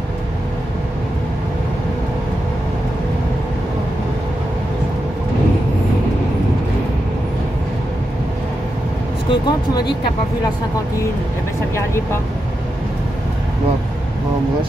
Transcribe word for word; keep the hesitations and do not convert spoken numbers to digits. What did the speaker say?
Parce que quand tu m'as dit que t'as pas vu la cinquante et une, eh ben ça veut dire elle n'y est pas. Non, non, moi.